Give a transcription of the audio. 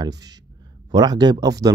عرفش، فراح جايب أفضل.